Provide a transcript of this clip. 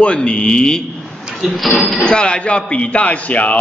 问你，再来叫比大小。